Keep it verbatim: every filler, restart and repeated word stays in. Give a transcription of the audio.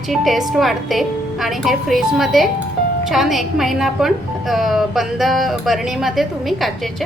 ची टेस्ट वाढते आणि हे फ्रीजमध्ये छान एक महिना पण बंद बरणीमध्ये तुम्ही काचेच्या.